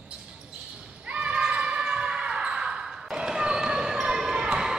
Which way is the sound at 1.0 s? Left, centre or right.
Right.